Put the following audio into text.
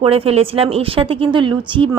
করে ফেলেছিলাম। এর সাথে কিন্তু লুচি।